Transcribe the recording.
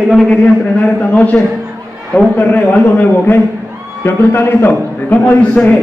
Yo le quería estrenar esta noche con un perreo, algo nuevo, ¿ok? Yo creo que está listo. ¿Cómo dice?